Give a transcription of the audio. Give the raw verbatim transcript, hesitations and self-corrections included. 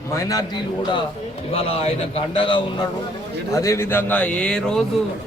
మైనార్టీలు కూడా ఇవాళ ఆయనకు అండగా ఉన్నారు. అదేవిధంగా ఏ రోజు.